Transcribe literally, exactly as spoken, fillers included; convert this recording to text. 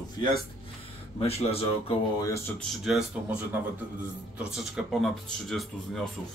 Jest. Myślę, że około jeszcze trzydziestu, może nawet troszeczkę ponad trzydziestu zniosów.